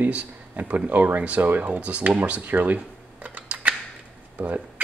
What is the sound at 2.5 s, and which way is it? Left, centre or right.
Camera, right.